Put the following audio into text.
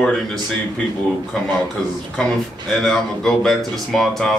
Rewarding to see people come out, because coming, and I'm gonna go back to the small town.